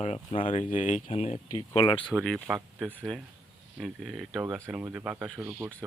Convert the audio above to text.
আপনার এই যে এইখানে একটি কলার ছড়ি পাকতেছে, এই যে এটাও গাছের মধ্যে পাকা শুরু করছে।